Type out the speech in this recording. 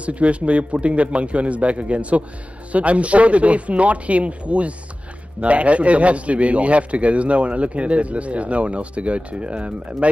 Situation where you're putting that monkey on his back again. So I'm sure that if not him, who's No, it has to be him. You have to go. There's no one looking at that list. There's no one else to go to.